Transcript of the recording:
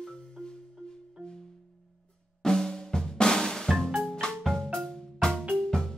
(no speech)